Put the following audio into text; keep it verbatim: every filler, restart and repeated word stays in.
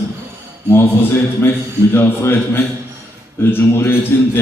Muhafaza etmek, müdafaa etmek ve Cumhuriyet'in.